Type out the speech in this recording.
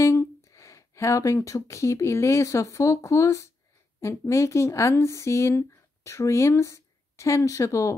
Helping to keep a laser focus and making unseen dreams tangible.